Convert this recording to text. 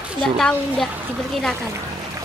Nggak tahu, nggak diperkirakan.